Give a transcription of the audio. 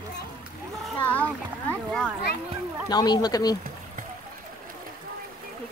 No. Naomi, look at me.